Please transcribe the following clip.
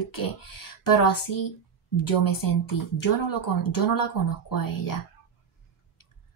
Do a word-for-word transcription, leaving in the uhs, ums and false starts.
Qué, pero así yo me sentí. Yo no, lo con-, yo no la conozco a ella.